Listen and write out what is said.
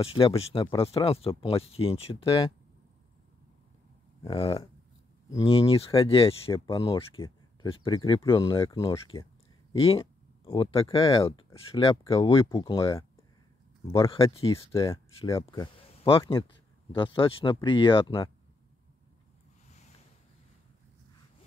Шляпочное пространство пластинчатое, не нисходящее по ножке, то есть прикрепленное к ножке. И вот такая вот шляпка выпуклая, бархатистая шляпка. Пахнет достаточно приятно.